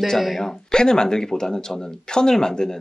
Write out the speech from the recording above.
있잖아요. 팬을 만들기보다는 저는 편을 만드는.